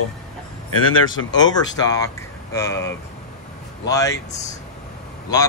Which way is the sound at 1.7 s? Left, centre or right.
Centre.